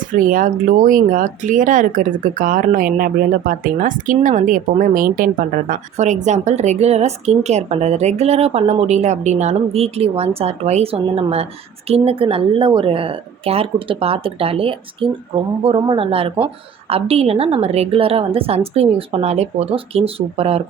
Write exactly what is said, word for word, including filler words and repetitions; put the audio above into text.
ஃப்ரீயாக, க்ளோயிங்காக, கிளியராக இருக்கிறதுக்கு காரணம் என்ன அப்படின்னு வந்து பார்த்தீங்கன்னா, ஸ்கின்னை வந்து எப்போவுமே மெயின்டைன் பண்ணுறது தான். ஃபார் எக்ஸாம்பிள், ரெகுலராக ஸ்கின் கேர் பண்ணுறது. ரெகுலராக பண்ண முடியல அப்படின்னாலும் weekly once R twice வந்து நம்ம ஸ்கின்னுக்கு நல்ல ஒரு கேர் கொடுத்து பார்த்துக்கிட்டாலே ஸ்கின் ரொம்ப ரொம்ப நல்லாயிருக்கும். அப்படி இல்லைன்னா நம்ம ரெகுலராக வந்து சன்ஸ்க்ரீன் யூஸ் பண்ணாலே போதும், ஸ்கின் சூப்பராக இருக்கும்.